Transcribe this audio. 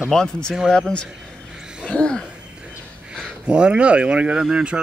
A month and seeing what happens? Well, I don't know. You want to go down there and try